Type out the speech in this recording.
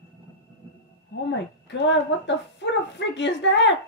Oh my god, what the freak is that?